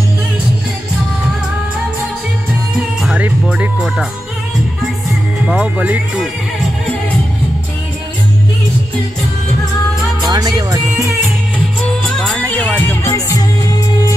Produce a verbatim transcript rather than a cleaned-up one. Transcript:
Hari body Kota Baahubali to. बाढ़ने के बाद बाढ़ने के बाद कम कर।